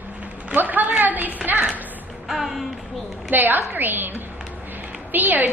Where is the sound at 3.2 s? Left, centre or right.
Right.